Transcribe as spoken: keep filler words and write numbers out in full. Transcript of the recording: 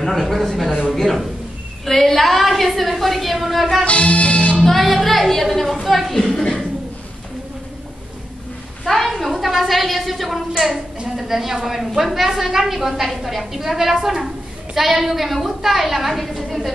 No recuerdo si me la devolvieron. Relájese mejor y quedémonos acá. Tenemos todo allá atrás y ya tenemos todo aquí. ¿Saben? Me gusta pasar el dieciocho con ustedes. Es entretenido comer un buen pedazo de carne y contar historias típicas de la zona. Si hay algo que me gusta es la magia que se siente.